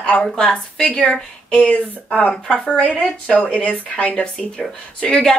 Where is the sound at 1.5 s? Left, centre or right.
Left.